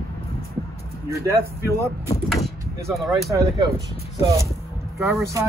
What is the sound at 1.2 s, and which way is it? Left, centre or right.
Speech, centre.